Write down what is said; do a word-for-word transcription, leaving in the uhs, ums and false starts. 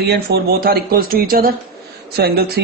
and four both are equals to each other. So angle three.